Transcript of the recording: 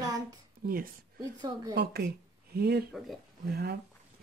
Yes. It's so good. Okay, here we have.